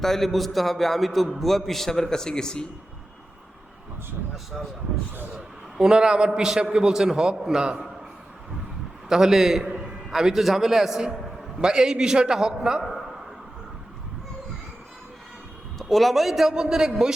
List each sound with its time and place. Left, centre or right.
0.0 s a man's voice: centre
5.7 s a man's voice: centre
9.0 s a man's voice: centre
15.8 s a man's voice: centre